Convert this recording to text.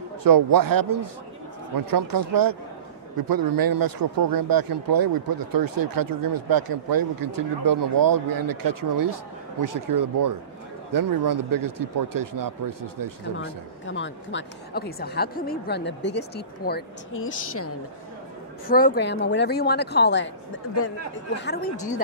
So what happens when Trump comes back? We put the Remain in Mexico program back in play. We put the 30 safe country agreements back in play. We continue building the wall. We end the catch and release. We secure the border. Then we run the biggest deportation operation this nation's ever seen. Come on, come on. Okay, so how can we run the biggest deportation program or whatever you want to call it? Then how do we do that?